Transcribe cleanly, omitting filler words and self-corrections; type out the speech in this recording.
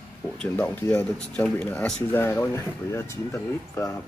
Bộ chuyển động thì được trang bị là Asiza các bác nhé, với 9 tầng lít và.